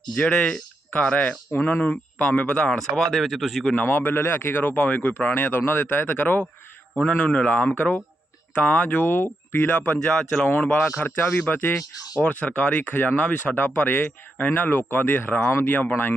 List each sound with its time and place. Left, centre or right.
0.1 s speech: centre
2.6 s speech: centre
3.8 s speech: left
5.4 s speech: left
7.3 s speech: centre
11.8 s speech: left
12.2 s speech: left